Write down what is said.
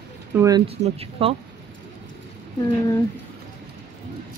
There weren't much cop.